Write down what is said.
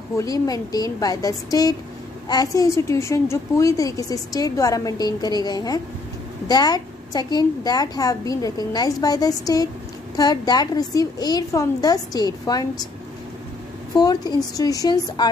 Wholly maintained by the state, ऐसे institution जो पूरी तरीके से स्टेट द्वारा मेंटेन करे गए हैं। That second, that have been recognized by the state. Third, that receive aid from the state funds. Fourth, institutions are